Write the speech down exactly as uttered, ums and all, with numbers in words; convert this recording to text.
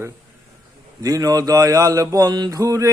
দীনদয়াল বন্ধুরে।